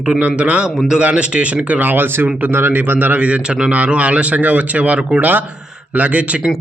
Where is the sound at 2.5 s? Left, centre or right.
Right; by 3.7 s centre.